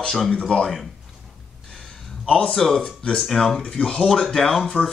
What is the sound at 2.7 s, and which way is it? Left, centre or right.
Speech, centre.